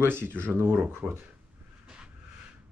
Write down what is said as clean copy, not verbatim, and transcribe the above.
Пригласить уже на урок. Вот.